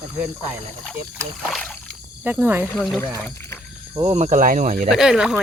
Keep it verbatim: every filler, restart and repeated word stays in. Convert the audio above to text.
กระเทือนใส่แล้วก็เจ็บเลย จักหน่อยเบิ่งดู ไม่ได้โอ้มันก็หลายหน่วยอยู่ได้ เพิ่นเอิ้นว่าหอย